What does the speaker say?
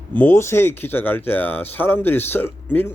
모세의 기적 알지? 사람들이.